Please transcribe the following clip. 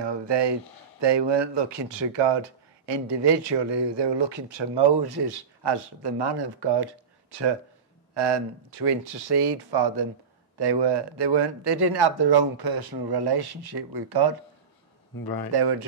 They weren't looking to God individually. They were looking to Moses as the man of God to intercede for them. They didn't have their own personal relationship with God. Right. They were